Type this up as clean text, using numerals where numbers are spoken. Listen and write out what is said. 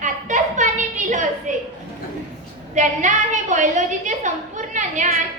आत्ताच पाणी पिलं असेल. ज्यांना आहे बायोलॉजीचे संपूर्ण ज्ञान.